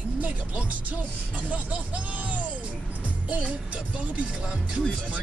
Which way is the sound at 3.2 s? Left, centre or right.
Right.